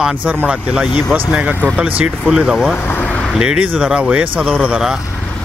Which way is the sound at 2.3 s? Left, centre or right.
Centre.